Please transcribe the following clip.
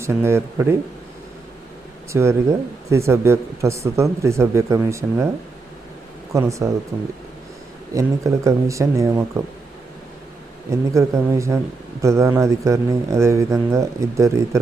ఏర్పడి చివరిగా ప్రస్తుతం త్రిసభ్య కమిషన్గా కొనసాగుతుంది. ఎన్నికల కమిషన్ నియామకం. ఎన్నికల కమిషన్ ప్రధాన అధికారిని, అదేవిధంగా ఇద్దరు ఇతర.